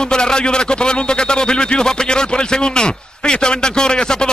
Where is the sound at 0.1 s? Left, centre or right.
Left.